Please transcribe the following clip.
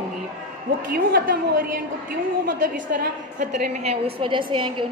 वो क्यों ख़त्म हो रही है, उनको क्यों वो मतलब इस तरह ख़तरे में है, वो इस वजह से हैं कि।